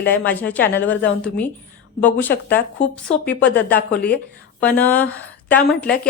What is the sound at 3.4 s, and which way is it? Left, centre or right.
A woman's voice, centre.